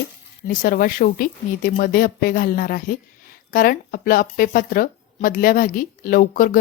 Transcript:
आणि सर्वात शेवटी मी इथे मध्ये अप्पे घालणार आहे, कारण आपलं अप्पे पात्र मधल्या भागी लवकर.